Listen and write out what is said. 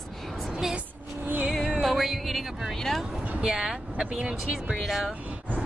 Is missing you. But were you eating a burrito? Yeah, a bean and cheese burrito.